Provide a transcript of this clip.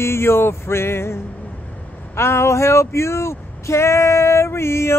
Your friend. I'll help you carry.